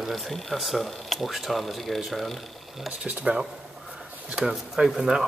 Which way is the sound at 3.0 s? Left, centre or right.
Right.